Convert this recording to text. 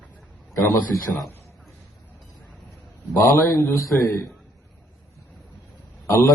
క్రమశిక్షణ. బాలయ్యని చూస్తే అల్ల.